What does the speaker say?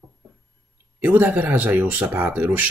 यहूदाका राजा यहोशापात।